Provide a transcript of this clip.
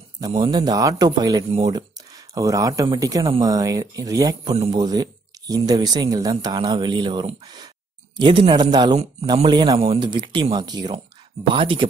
நம்ம வந்து அந்த auto pilot mode, ஒரு ஆட்டோமேட்டிக்காக நம்ம ரியாக்ட் பண்ணும்போது இந்த விஷயங்கள் தான் தானாக வெளியில் வரும். எது நடந்தாலும் நம்மளையே நாம் வந்து விக்டிம் ஆக்கிக்கிறோம், பாதிக்க.